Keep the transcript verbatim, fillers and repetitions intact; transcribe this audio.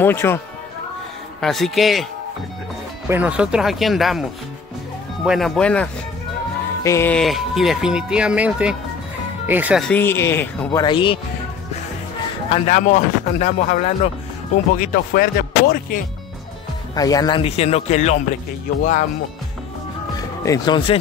Mucho. Así que, pues nosotros aquí andamos. Buenas, buenas. Eh, y definitivamente es así. Eh, por ahí andamos, andamos hablando un poquito fuerte porque ahí andan diciendo que el hombre que yo amo. Entonces.